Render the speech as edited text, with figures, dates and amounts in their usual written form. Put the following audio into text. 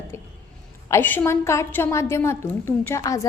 आयुष्यमान कार्डच्या माध्यमातून तुमच्या आजार.